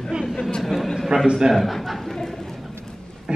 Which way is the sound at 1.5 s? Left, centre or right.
Centre.